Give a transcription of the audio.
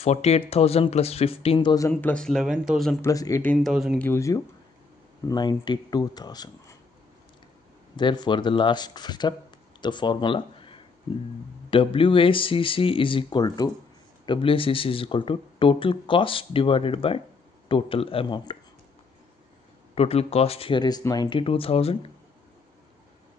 48,000 plus 15,000 plus 11,000 plus 18,000 gives you 92,000. Therefore, the last step, the formula WACC is equal to total cost divided by total amount. Total cost here is 92,000.